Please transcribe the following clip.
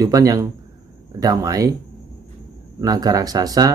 Kehidupan yang damai, naga raksasa.